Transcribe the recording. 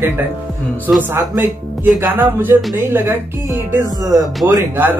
Time. सो साथ में ये गाना मुझे नहीं लगा कि it is boring.